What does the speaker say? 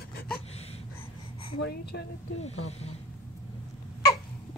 What are you trying to do, Bubba?